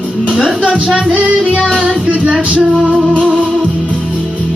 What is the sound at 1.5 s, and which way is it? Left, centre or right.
Music, centre.